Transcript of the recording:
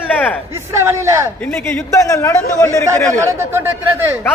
இஸ்ரவேலில இன்னைக்கு யுத்தங்கள் நடந்து கொண்டிருக்கிறது. நடந்து கொண்டிருக்கிறது.